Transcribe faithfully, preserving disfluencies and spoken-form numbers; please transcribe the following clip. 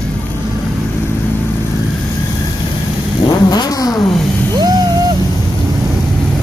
(no speech)